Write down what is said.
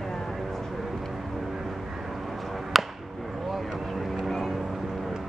Yeah, it's true.